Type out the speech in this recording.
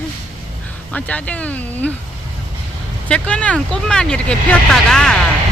아, 짜증. 제 거는 꽃만 이렇게 피었다가.